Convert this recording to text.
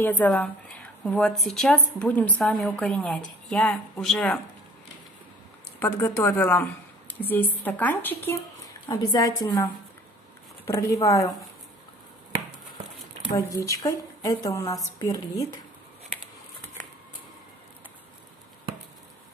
Резала. Вот сейчас будем с вами укоренять. Я уже подготовила здесь стаканчики. Обязательно проливаю водичкой. Это у нас перлит.